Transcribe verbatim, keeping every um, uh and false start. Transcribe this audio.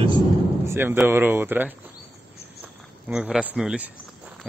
Всем доброго утра. Мы проснулись.